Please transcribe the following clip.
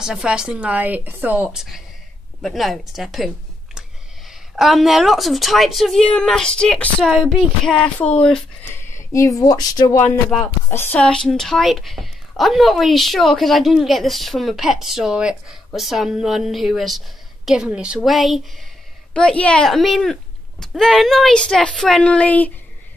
That's the first thing I thought, but no, it's their poo. There are lots of types of Uromastyx, so be careful if you've watched the one about a certain type. I'm not really sure because I didn't get this from a pet store, it was someone who was giving it away. But yeah, I mean, they're nice, they're friendly.